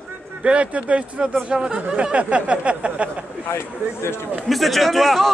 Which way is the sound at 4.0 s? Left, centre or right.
Left.